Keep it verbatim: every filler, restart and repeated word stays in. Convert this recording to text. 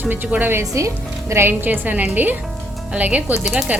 పచ్చిమిర్చి కూడా వేసి గ్రైండ్ చేశానండి. అలాగే కొద్దిగా.